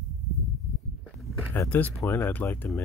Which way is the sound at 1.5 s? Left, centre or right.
Centre.